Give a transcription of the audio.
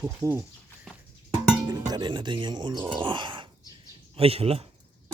Huhu. Baliktarin natin yung ulo. Ay, hala.